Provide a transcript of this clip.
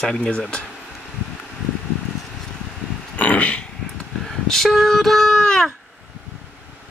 Exciting, is it? Shelda!